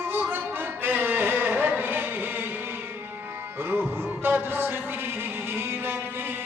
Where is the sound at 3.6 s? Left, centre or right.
Right.